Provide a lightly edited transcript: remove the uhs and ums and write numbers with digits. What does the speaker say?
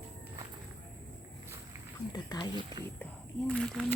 Punta tayo dito. Yan, doon.